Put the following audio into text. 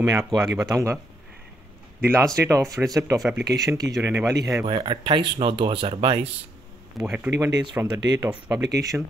मैं आपको आगे बताऊंगा। The last date of receipt of application की जो रहने वाली है वह है 28/9/2022, वो है 21 days from the date of publication.